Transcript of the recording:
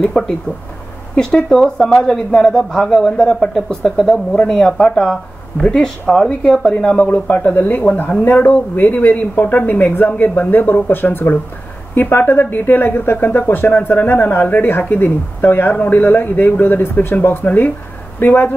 ಕೊಟ್ಟಿತ್ತು. ಇಷ್ಟಿತ್ತು ಸಮಾಜ ವಿಜ್ಞಾನದ ಭಾಗ 1ರ ಪಠ್ಯಪುಸ್ತಕದ ಮೂರನೆಯ ಪಾಠ ಬ್ರಿಟಿಷ್ ಆಳ್ವಿಕೆಯ ಪರಿಣಾಮಗಳು ಪಾಠದಲ್ಲಿ ಒಂದು 12 very very important ನಿಮ್ಮ ಎಕ್ಸಾಮ್ಗೆ ಬಂದೇ ಬರುವ ಕ್ವಶನ್ಸ್ಗಳು. ಈ ಪಾಠದ ಡೀಟೇಲ್ ಆಗಿರ್ತಕ್ಕಂಥ ಕ್ವಶನ್ ಆನ್ಸರನ್ನು ನಾನು ಆಲ್ರೆಡಿ ಹಾಕಿದ್ದೀನಿ. ತಾವು ಯಾರು ನೋಡಿಲ್ಲಲ್ಲ, ಇದೇ ವಿಡಿಯೋದ ಡಿಸ್ಕ್ರಿಪ್ಷನ್ ಬಾಕ್ಸ್ನಲ್ಲಿ ರಿವೈಸ್.